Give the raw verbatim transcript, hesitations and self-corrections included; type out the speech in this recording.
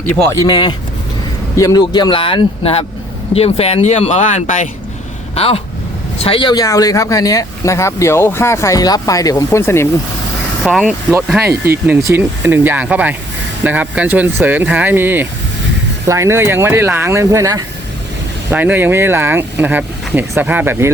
อีพ่ออีแม่ เยี่ยมลูกเยี่ยมหลานนะครับ เยี่ยมแฟนเยี่ยมเอาบ้านไป เอา ใช้ยาวๆเลยครับคันนี้นะครับ เดี๋ยวถ้าใครรับไปเดี๋ยวผมพ่นสนิม ท้องรถให้อีก หนึ่งชิ้น หนึ่งอย่างเข้าไปนะครับกันชนเสริมท้ายมี liner ยังไม่ได้ล้างนะเพื่อนนะ liner ยังไม่ได้ล้างนะครับนี่สภาพแบบนี้